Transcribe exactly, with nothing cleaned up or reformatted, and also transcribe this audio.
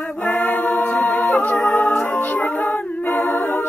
I went to the kitchen to check on Mills.